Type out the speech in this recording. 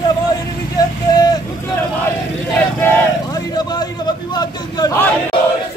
വിജയത്തെ ആയിരം ആയിരം അഭിവാദ്യങ്ങൾ.